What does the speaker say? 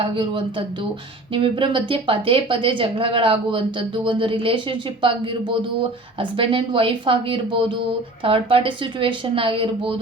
ಆಗಿರುವಂಥದ್ದು, ನಿಮ್ಮಿಬ್ಬರ ಮಧ್ಯೆ ಪದೇ ಪದೇ ಜಗಳಗಳಾಗುವಂಥದ್ದು, ಒಂದು ರಿಲೇಷನ್ಶಿಪ್ ಆಗಿರ್ಬೋದು, husband and wife ಆಗಿರ್ಬೋದು, third party situation ಆಗಿರ್ಬೋದು.